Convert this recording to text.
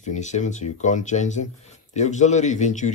27, so you can't change them. The auxiliary venturi.